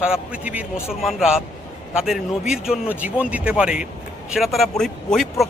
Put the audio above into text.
সারা পৃথিবীর মুসলমানরা তাদের নবীর জন্য জীবন দিতে পারে, সেটা তারা।